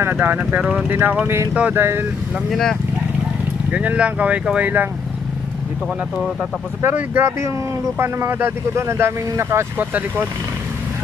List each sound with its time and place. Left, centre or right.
0.0 s speech: right
0.4 s speech: centre
0.8 s speech: right
1.5 s speech: centre
1.8 s speech: right
2.5 s speech: centre
3.7 s speech: centre
6.8 s speech: right
9.8 s speech: right